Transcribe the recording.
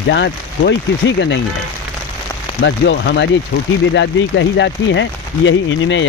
जात कोई किसी का नहीं है, बस जो हमारी छोटी बिरादरी कही जाती है यही इनमें।